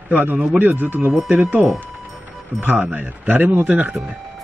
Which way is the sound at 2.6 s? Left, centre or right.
Right.